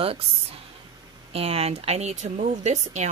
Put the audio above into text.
And I need to move this